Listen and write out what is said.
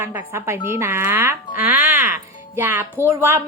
ลังดักทรัพย์ใบนี้นะ อย่าพูดว่า